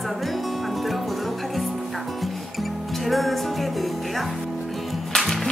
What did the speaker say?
전을 만들어 보도록 하겠습니다. 재료를 소개해 드릴게요.